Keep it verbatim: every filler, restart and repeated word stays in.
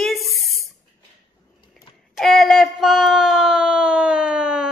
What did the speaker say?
Elephant.